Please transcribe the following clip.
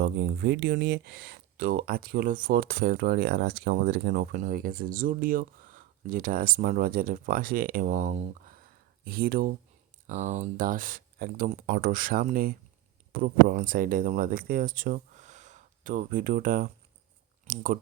Blogging video নিয়ে। তো আজকে হলো 4th ফেব্রুয়ারি, আর আজকে আমাদের এখানে ওপেন হয়ে গেছে জুডিও, যেটা স্মার্ট বাজারের পাশে, এবং হিরো দাস একদম অটোর সামনে, পুরো ফ্রন্ট সাইডে তোমরা দেখতেই পাচ্ছ। তো ভিডিওটা।